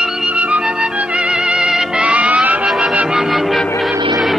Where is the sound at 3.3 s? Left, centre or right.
Centre.